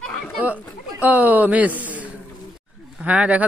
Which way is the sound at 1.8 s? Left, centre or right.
Right.